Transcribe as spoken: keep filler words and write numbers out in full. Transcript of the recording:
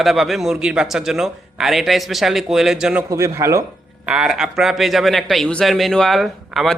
আলাদাভাবে মুরগির বাচ্চার জন্য, আর এটা স্পেশালি কোয়েলের জন্য খুবই ভালো। আর আপনারা পেয়ে যাবেন একটা ইউজার ম্যানুয়াল আমাদের।